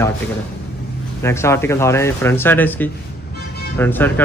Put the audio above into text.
Article है। Next article आ रहे हैं, फ्रंट साइड है इसकी, फ्रंट साइड का।